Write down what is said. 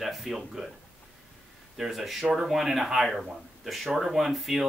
That feel good. There's a shorter one and a higher one. The shorter one feels